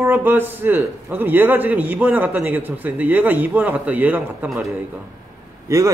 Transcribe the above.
A bus. 아, 그럼 얘가 지금 2번이랑 같다는 얘기가 좀 써있는데 얘가 2번이랑 같다. 얘랑 같단 말이야, 얘가. 얘가.